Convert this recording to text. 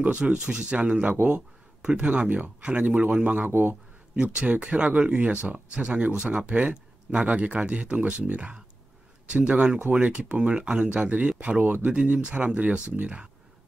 것을 주시지 않는다고 불평하며 하나님을 원망하고 육체의 쾌락을 위해서 세상의 우상 앞에 나가기까지 했던 것입니다. 진정한 구원의 기쁨을 아는 자들이 바로 느디님 사람들이었습니다.